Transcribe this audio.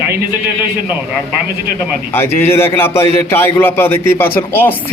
ডাইনে যেটা এটা হচ্ছে নর, আর বামে যেটা এটা মাদি। আর এই যে দেখেন আপনার এই যে টাইগুলো আপনারা দেখতেই পাচ্ছেন, অস্থির।